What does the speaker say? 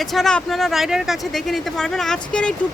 এছাড়া আপনারা রাইডারের কাছে দেখে নিতে পারবেন। আজকের এই টু